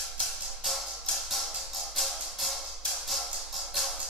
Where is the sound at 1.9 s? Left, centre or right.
Centre.